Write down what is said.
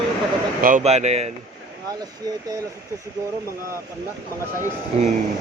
Pababa na yan. Mga alas 7, alas 8 siguro, mga panna, mga 6.